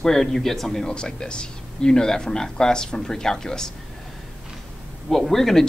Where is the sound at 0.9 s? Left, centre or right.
Centre.